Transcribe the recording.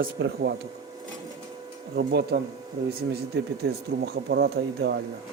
Без прихваток. Робота при 85 струмах апарата ідеальна.